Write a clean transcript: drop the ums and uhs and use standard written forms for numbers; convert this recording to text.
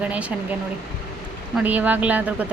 ಗಣೇಶನಿಗೆ. ನೋಡಿ ನೋಡಿ, ಯಾವಾಗಲಾದ್ರೂ ಗೊತ್ತ.